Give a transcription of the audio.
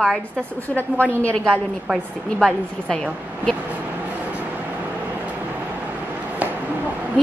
Cards, tapos usulat mo kanina regalo ni Pards, ni Balsi sa'yo.